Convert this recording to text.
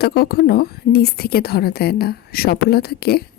কখনো নিজ থেকে ধরা দেয় না, সফলতাকে।